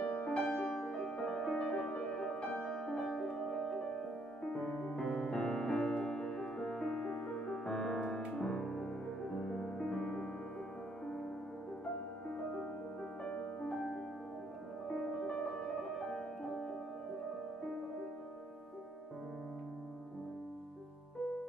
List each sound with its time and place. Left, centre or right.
0.3 s music: centre
3.6 s music: centre
4.5 s music: centre
13.2 s music: left
13.7 s music: centre